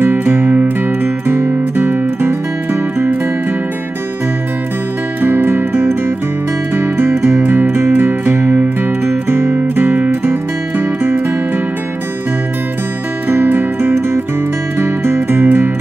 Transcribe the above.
(no speech)